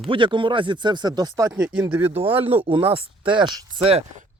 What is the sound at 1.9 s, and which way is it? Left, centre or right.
Speech, right.